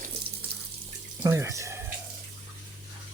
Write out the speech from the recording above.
Evet.